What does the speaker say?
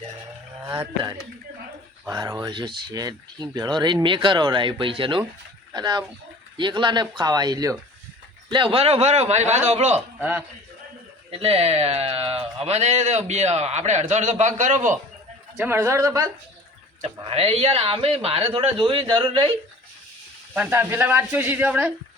આ તારી મારો છે સેટિંગ ભેળો રહીને મેં કરાવડાવ્યું પૈસાનું અને આ એકલાને ખાવા ઈ લ્યો. લે, ઉભા રહો, ઉભા રહો, મારી વાત સાંભળો. હા. એટલે અમારે તો બે આપણે અડધો અડધો ભાગ કરો પો. ચમ અડધો અડધો ભાગ? તો મારે યાર આમે મારે થોડા જોવી જરૂર નહીં. પણ તાર પેલા વાત શું છે આપણે?